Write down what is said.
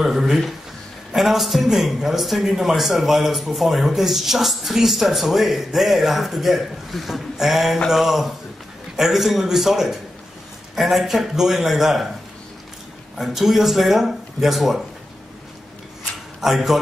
Everybody. And I was thinking to myself while I was performing, okay, it's just 3 steps away. There I have to get. And everything will be sorted. And I kept going like that. And 2 years later, guess what? I got